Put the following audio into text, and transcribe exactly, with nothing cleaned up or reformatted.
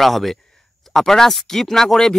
হবে। আপনারা স্কিপ না করে।